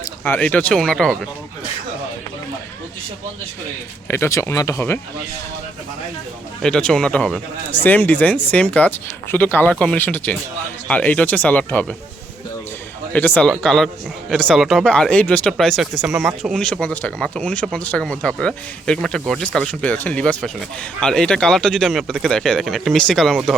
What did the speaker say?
আর এটা হচ্ছে ওনাটা হবে, এটা হচ্ছে ওনাটা হবে, এটা হচ্ছে ওনাটা হবে। Same design, same কাজ, শুধু কালার কম্বিনেশনটা চেঞ্জ। আর এইটা হচ্ছে সালোয়ারটা হবে, এটা কালার, এটা সালোয়ারটা হবে। আর এই ড্রেসটার প্রাইস রাখতেছি আমরা মাত্র 1950 টাকা। মাত্র 1950 টাকার মধ্যে আপনারা এরকম একটা গর্জিয়াস কালেকশন পেয়ে যাচ্ছেন লিবাস ফ্যাশনে। আর এইটা কালারটা যদি আমি আপনাদেরকে দেখাই, দেখেন একটা মিষ্টি কালার মধ্যে হবে।